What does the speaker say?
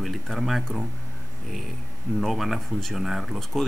Habilitar macro, no van a funcionar los códigos.